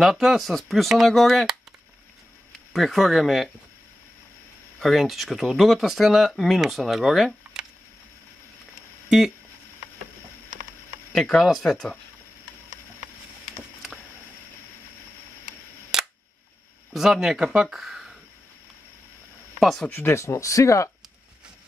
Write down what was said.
С плюса нагоре, прехвърляме лентичката от другата страна, минуса нагоре и екрана светва. Задния капак пасва чудесно. Сега